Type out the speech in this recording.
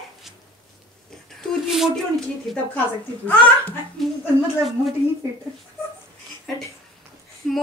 तू इतनी मोटी होनी चाहिए थी तब खा सकती तू। मतलब मोटी नहीं, फिट।